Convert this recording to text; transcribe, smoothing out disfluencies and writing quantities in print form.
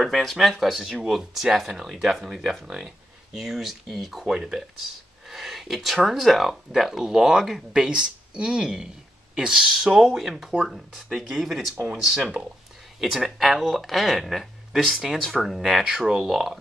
Advanced math classes, you will definitely, definitely, definitely use e quite a bit. It turns out that log base e is so important, they gave it its own symbol. It's an ln. This stands for natural log.